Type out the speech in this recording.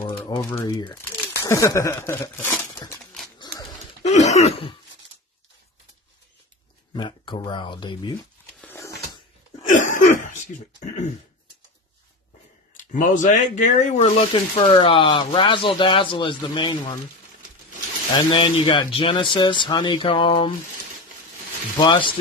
Over a year. Matt Corral debut. Excuse me. Mosaic, Gary, we're looking for Razzle Dazzle is the main one. And then you got Genesis, Honeycomb, Bust.